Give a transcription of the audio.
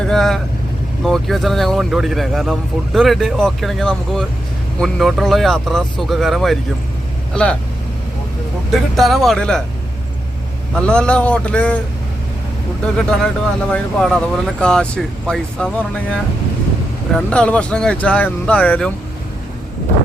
ഒക്കെ നോക്കി വെച്ചാണ് ഞങ്ങൾ വണ്ടി ഓടിക്കുന്നത്. കാരണം food ready okay ആണെങ്കിൽ നമുക്ക് മുന്നോട്ടുള്ള യാത്ര സുഖകരമായിരിക്കും, അല്ലേ? ഫുഡ് കിട്ടാനാ പാടല്ലേ? നല്ല നല്ല ഹോട്ടല് ഫുഡ് കിട്ടാനായിട്ട് നല്ല ഭയങ്കര പാടാണ്. അതുപോലെ തന്നെ കാശ്, പൈസ എന്ന് പറഞ്ഞു കഴിഞ്ഞാൽ രണ്ടാൾ ഭക്ഷണം കഴിച്ചാൽ എന്തായാലും.